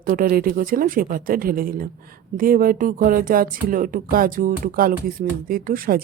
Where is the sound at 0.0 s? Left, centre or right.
Right.